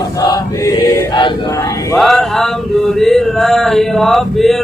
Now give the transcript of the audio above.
Walhamdulillahi rabbil.